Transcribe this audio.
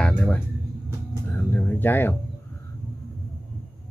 Anh em ơi, anh em thấy cháy không?